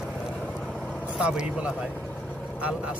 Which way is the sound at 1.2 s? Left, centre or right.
Centre.